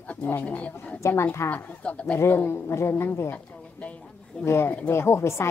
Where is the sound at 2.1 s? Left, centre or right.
Left.